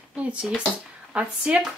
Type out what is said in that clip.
Видите, есть отсек.